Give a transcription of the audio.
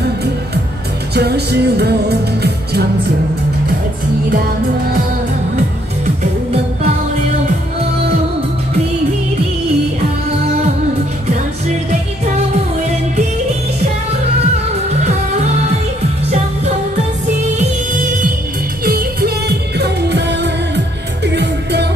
这是我长久的期待，不能保留你的爱，那是对他无言的伤害，伤痛的心一片空白，如何？